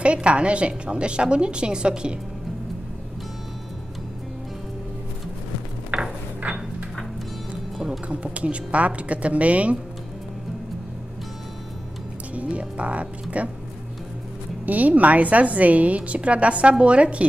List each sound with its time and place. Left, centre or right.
0.0 s a woman's voice: right
5.9 s a sound: right
6.4 s a sound: right
8.1 s a woman's voice: right
12.4 s music: right
14.7 s a woman's voice: right